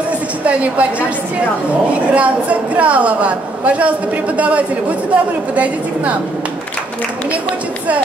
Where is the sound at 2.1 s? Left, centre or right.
Right.